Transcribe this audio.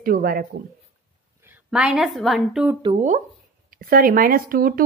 2 వరకు, -1 to 2, sorry -2 to.